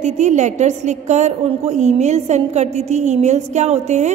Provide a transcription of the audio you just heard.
थी, लेटर्स लिखकर उनको ईमेल सेंड करती थी। ईमेल्स क्या होते हैं?